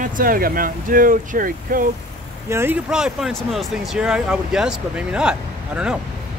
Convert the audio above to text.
That side, we got Mountain Dew, Cherry Coke. You know, you could probably find some of those things here, I would guess, but maybe not. I don't know.